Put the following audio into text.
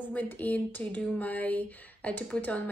Movement in to do my to put on my